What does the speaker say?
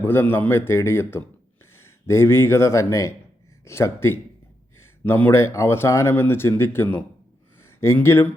അത്ഭുതം നമ്മെ തേടിയെത്തും. ദൈവീകത തന്നെ ശക്തി. നമ്മുടെ അവസാനമെന്ന് ചിന്തിക്കുന്നു എങ്കിലും.